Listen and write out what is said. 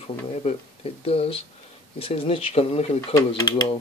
From there, but it does. It says Nichicon, and look at the colours as well.